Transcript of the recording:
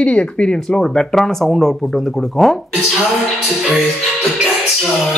எக்ஸ்பீரியன்ஸில் ஒரு பெட்டரான சவுண்ட் அவுட்புட் வந்து கொடுக்கும். It's hard to breathe, but that's alright.